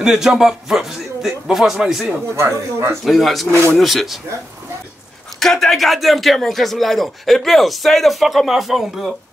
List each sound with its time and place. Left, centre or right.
0.0 s speech: centre
2.3 s speech: right
3.1 s speech: centre
5.4 s speech: centre